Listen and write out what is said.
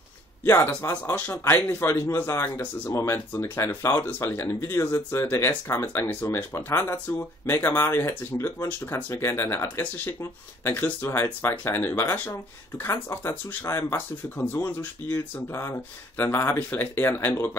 Ja, das war's auch schon. Eigentlich wollte ich nur sagen, dass es im Moment so eine kleine Flaute ist, weil ich an dem Video sitze. Der Rest kam jetzt eigentlich so mehr spontan dazu. Maker Mario, herzlichen Glückwunsch. Du kannst mir gerne deine Adresse schicken. Dann kriegst du halt zwei kleine Überraschungen. Du kannst auch dazu schreiben, was du für Konsolen so spielst und bla. Dann habe ich vielleicht eher einen Eindruck,